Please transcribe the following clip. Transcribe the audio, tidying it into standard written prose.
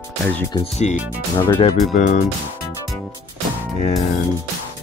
As you can see, another Debut Boon and